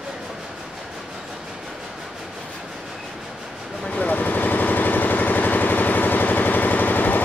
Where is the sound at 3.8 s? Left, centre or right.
Left.